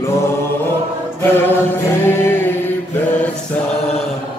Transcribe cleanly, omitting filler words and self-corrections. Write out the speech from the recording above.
Lord, the name the Son.